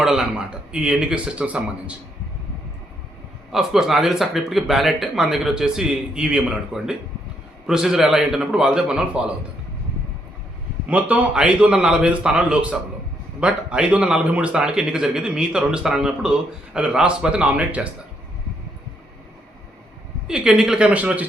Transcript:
Model అనమాట ఈ ఎన్నికల సిస్టమ్ సంబంధించి. ఆఫ్ కోర్స్ నాకు తెలిసి అక్కడ ఇప్పటికీ బ్యాలెట్, మన దగ్గర వచ్చేసి ఈవీఎంలు అనుకోండి. ప్రొసీజర్ ఎలా ఏంటన్నప్పుడు వాళ్ళదే మన వాళ్ళు ఫాలో అవుతారు. మొత్తం 545 స్థానాలు లోక్సభలో, బట్ 543 స్థానాలకి ఎన్నిక జరిగేది. మిగతా 2 స్థానాలు అన్నప్పుడు అవి రాష్ట్రపతి నామినేట్ చేస్తారు. ఇక ఎన్నికల కమిషన్ వచ్చి.